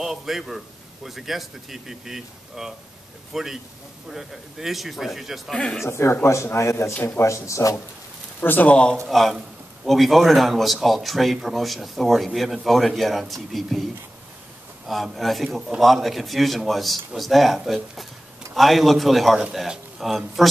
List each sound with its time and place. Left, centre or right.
0.0 s speech: centre
5.9 s a man's voice: left
8.4 s speech: left
8.6 s a man's voice: centre
9.1 s speech: centre
14.9 s speech: centre